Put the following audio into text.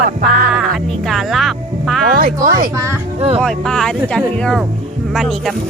อดปลา อันนี้ก็ลาบปลา ก้อย ก้อย ก้อยปลาเด้อจ้าพี่น้อง บัดนี้ก็